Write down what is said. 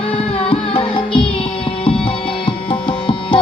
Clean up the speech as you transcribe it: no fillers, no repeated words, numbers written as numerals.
(no speech)